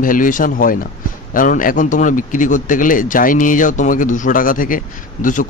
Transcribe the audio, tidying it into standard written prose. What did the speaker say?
Valuation হয় না। কারণ এখন তোমরা বিক্রি করতে গেলে যাই নিয়ে যাও তোমাকে 200 টাকা থেকে 200।